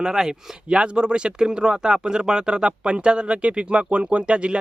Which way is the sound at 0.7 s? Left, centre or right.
Right.